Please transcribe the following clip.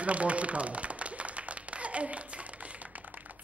Borçlu kalmış. Evet.